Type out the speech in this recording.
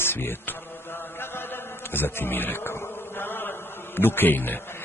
Svijetu. Zatim je rekao: Dukejne,